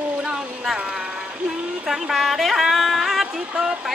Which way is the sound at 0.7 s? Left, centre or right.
Centre.